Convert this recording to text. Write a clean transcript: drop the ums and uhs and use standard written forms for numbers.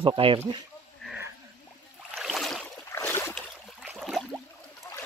Masuk air.